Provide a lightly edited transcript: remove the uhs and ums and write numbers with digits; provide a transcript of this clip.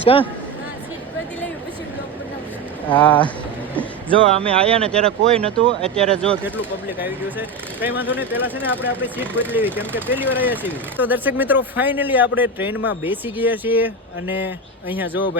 કા? હા, જો અમે આવ્યા ને ત્યારે કોઈ નહોતું, અત્યારે જો કેટલું પબ્લિક આવી ગયું છે. કંઈ વાંધો નહીં, પહેલાં છે ને આપણે આપણી સીટ બદલેવી, કેમ કે પહેલી વાર આવ્યા છીએ. તો દર્શક મિત્રો, ફાઇનલી આપણે ટ્રેનમાં બેસી ગયા છીએ અને અહીંયા જો.